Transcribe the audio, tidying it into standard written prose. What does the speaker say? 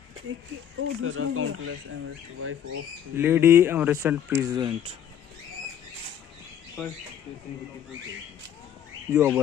Lady Emerson president. जो।